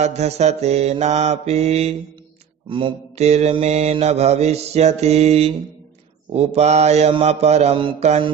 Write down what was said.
अपराधशतेनापि मुक्तिर्मे न भविष्यति। उपायमपरं।